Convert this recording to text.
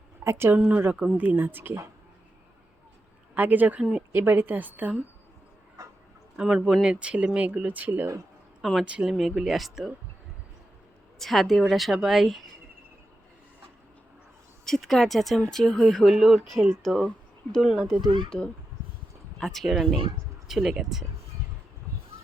একটা অন্যরকম দিন আজকে। আগে যখন এ বাড়িতে আসতাম, আমার বোনের ছেলে মেয়েগুলো ছিল, আমার ছেলে মেয়েগুলি আসতো। ছাদে ওরা সবাই চিৎকার চেঁচামেচি হই হুল্লোড় খেলতো, দোলনাতে দুলতো। আজকে ওরা নেই, চলে গেছে।